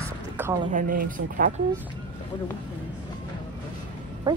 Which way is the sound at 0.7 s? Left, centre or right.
Right.